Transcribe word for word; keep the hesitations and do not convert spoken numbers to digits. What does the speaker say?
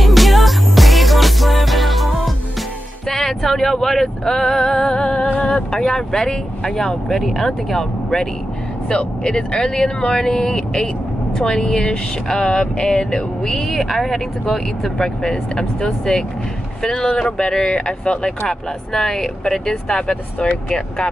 You, we gonna swerve in our own lane. San Antonio, what is up? Are y'all ready? Are y'all ready? I don't think y'all ready. So it is early in the morning, eight twenty-ish, um, and we are heading to go eat some breakfast. I'm still sick, feeling a little better. I felt like crap last night, but I did stop at the store, get, got